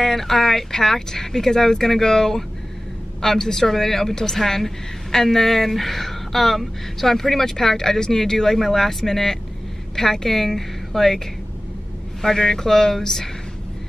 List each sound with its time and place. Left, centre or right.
0.0 s a woman's voice: centre
12.4 s a woman's voice: centre